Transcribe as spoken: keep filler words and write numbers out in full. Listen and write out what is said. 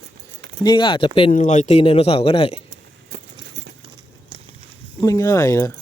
นี่ก็อาจจะเป็นรอยตีนไดโนเสาร์ก็ได้ ไม่ง่ายนะ